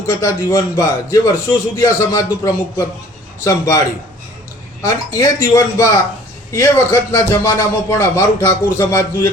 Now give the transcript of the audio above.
હતા દીવનભા, જે વર્ષો સુધી આ સમાજનું પ્રમુખ પદ સંભાળ્યું. અને એ દીવનભા એ વખતના જમાનામાં પણ અમારું ઠાકોર સમાજનું એક